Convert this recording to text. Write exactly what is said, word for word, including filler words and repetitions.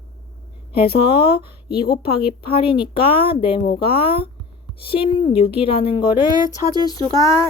해서 이 곱하기 팔이니까 네모가 십육이라는 거를 찾을 수가.